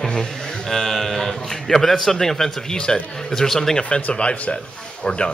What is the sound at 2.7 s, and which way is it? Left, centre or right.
Speech, centre.